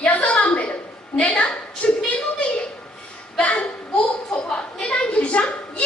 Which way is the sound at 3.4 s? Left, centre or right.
Left.